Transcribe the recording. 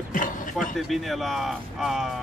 Foarte bine la a